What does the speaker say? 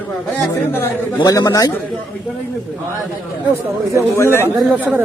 Mobile number নাই?